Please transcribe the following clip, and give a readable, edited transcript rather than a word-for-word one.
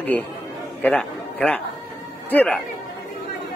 Lagi. Kana, kana. Tira.